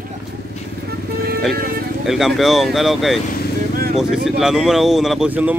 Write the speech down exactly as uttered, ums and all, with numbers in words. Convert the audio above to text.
El, el campeón, ¿qué es lo que es? Posición, la número uno, la posición número